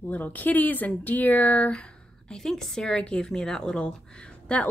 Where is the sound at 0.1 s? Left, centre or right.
Left.